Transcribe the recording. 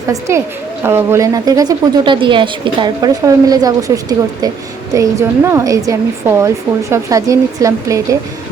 ফার্স্টে বাবা ভোলেনাথের কাছে পুজোটা দিয়ে আসবি, তারপরে সবাই মিলে যাবো ষষ্ঠী করতে। তো এই জন্য এই যে আমি ফল ফুল সব সাজিয়ে নিচ্ছিলাম প্লেটে।